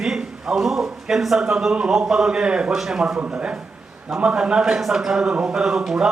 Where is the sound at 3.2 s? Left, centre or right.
Right.